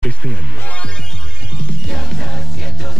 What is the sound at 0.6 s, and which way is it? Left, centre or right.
Music, left.